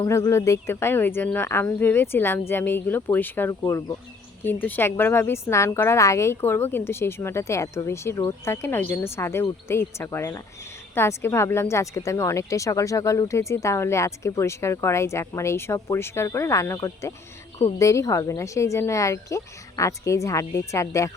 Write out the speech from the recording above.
নোংরাগুলো দেখতে পাই, ওই জন্য আমি ভেবেছিলাম যে আমি এইগুলো পরিষ্কার করব। কিন্তু সে একবার ভাবি স্নান করার আগেই করব, কিন্তু সেই সময়টাতে এত বেশি রোদ থাকে না, ওই জন্য ছাদে উঠতে ইচ্ছা করে না। তো আজকে ভাবলাম যে আজকে তো আমি অনেকটাই সকাল সকাল উঠেছি, তাহলে আজকে পরিষ্কার করাই যাক, মানে এই সব পরিষ্কার করে রান্না করতে খুব দেরি হবে না, সেই জন্য আর কি আজকে এই ঝাড় দিচ্ছি। আর দেখো।